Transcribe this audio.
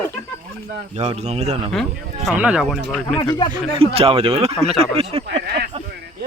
যাও একটু সামনে যাও না। সামনে যাবো না, এখানে থাকবো। চাপ আছে বলো। সামনে চাপ আছে।